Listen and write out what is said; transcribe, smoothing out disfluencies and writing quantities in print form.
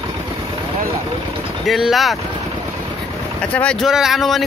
1.5 লাখ। আচ্ছা ভাই, জোড়ার আনুমানিক।